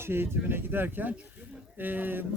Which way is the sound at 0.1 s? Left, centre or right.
Right.